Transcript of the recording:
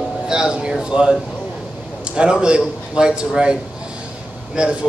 Thousand Year Flood. I don't really like to write metaphors.